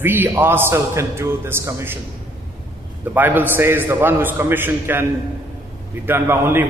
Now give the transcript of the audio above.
We ourselves can do this commission. The Bible says the one whose commission can be done by only.